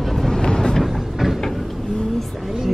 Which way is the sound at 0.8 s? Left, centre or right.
Centre.